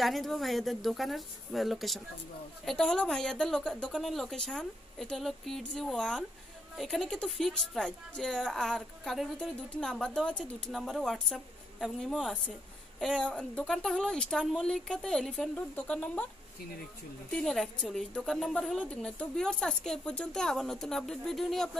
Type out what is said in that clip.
জানিয়ে দেবো ভাইয়াদের দোকানের লোকেশন। এটা হলো ভাইয়াদের দোকানের লোকেশন। এটা হলো কিডজি ওয়ান। এখানে কিন্তু ফিক্সড প্রাইস যে, আর কার্ডের ভিতরে দুটি নাম্বার দেওয়া আছে, দুটি নাম্বারে হোয়াটসঅ্যাপ এবং ইমো আছে। দোকানটা হলো ইস্টার্ন মল্লিকাতে এলিফ্যান্ট রোড, দোকান নাম্বার 3-41, দোকান নাম্বার হলো 3। তো ভিউয়ার্স, আজকে এ পর্যন্ত, আবার নতুন আপডেট ভিডিও নিয়ে আপনার।